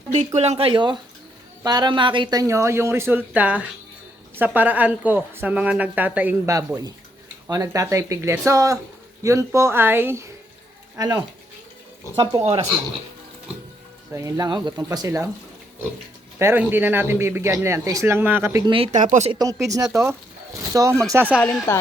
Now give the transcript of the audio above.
Update ko lang kayo para makita nyo yung resulta sa paraan ko sa mga nagtataing baboy o nagtatay piglet. So, yun po ay 10 oras lang. So, yun lang, oh, gutom pa sila. Oh. Pero hindi na natin bibigyan nila yan. Taste lang mga kapigmate. Tapos itong feeds na to, so magsasalin tayo.